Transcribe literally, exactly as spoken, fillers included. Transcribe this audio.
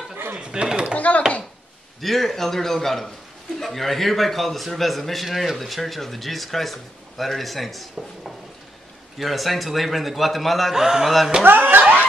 Tanto misterio. Téngalo aquí. Dear Elder Delgado, you are hereby called to serve as a missionary of the Church of the Jesus Christ of Latter-day Saints. You are assigned to labor in the Guatemala, Guatemala North.